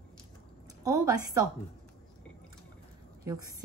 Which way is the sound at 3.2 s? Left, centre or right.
Centre.